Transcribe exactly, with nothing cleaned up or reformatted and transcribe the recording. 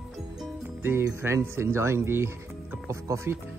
The friends enjoying the cup of coffee.